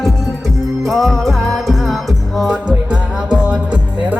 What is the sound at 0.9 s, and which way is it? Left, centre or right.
Music, centre.